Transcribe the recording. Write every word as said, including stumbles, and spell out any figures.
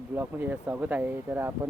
ब्लॉगमध्ये स्वागत आहे. तर आपण.